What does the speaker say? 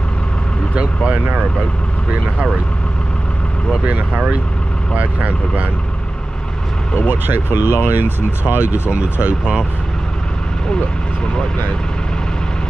You don't buy a narrowboat to be in a hurry. You want to be in a hurry? Buy a camper van. But watch out for lions and tigers on the towpath. Oh look, there's one right now.